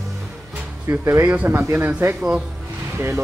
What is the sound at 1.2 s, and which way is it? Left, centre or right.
Speech, right.